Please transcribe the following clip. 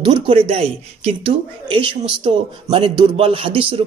দূর করে দেয়। কিন্তু এই সমস্ত মানে দুর্বল হাদিসের।